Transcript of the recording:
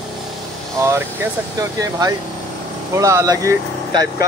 और कह सकते हो कि भाई थोड़ा अलग ही टाइप का।